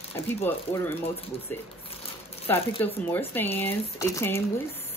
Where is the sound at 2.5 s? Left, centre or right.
Centre.